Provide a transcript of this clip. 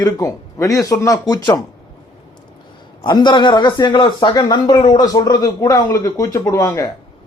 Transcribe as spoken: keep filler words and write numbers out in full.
இருக்கும். வெளியே சொன்னா கூச்சம். அந்தரங்க ரகசியங்களை சக நண்பர்களோட சொல்றது கூட அவங்களுக்கு கூச்சப்படுவாங்க.